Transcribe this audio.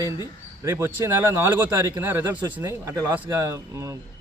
అయింది. రేపు వచ్చే నెల 4వ తారీఖున రిజల్ట్స్ వచ్చినాయి. అంటే లాస్ట్గా.